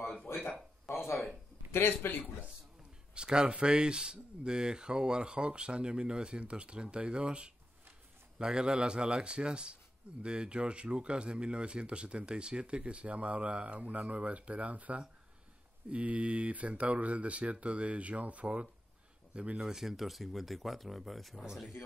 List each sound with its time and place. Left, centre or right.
1.7 s a man's voice: left
3.2 s speech: centre
19.7 s speech: centre